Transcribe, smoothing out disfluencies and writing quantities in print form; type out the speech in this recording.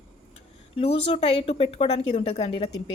Loose tight పెట్టుకోవడానికి ఇది ఉంటుంది కదండి, ఇలా.